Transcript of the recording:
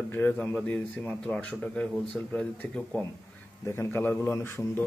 Dress আমরা দিয়ে দিচ্ছি মাত্র 800 টাকায়, হোলসেল প্রাইসের থেকেও কম। দেখেন কালারগুলো অনেক সুন্দর।